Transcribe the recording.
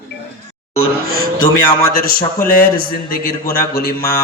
তুমি আমাদের সকলের জিন্দেগীর গুনাহগুলি মাফ।